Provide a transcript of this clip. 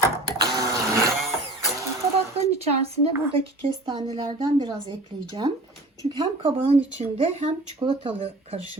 Kabakların içerisine buradaki kestanelerden biraz ekleyeceğim. Çünkü hem kabağın içinde hem çikolatalı karışım.